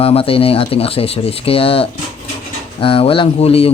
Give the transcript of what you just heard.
Mamatay na yung ating accessories. Kaya walang huli yung